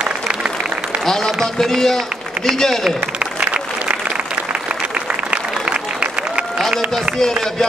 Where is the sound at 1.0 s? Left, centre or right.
Centre.